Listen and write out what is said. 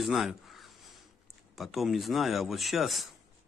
Знаю. Потом не знаю, а вот сейчас.